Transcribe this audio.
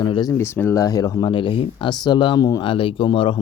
বিসমিল্লাহির রহমানির রহিম। আসসালামু আলাইকুম।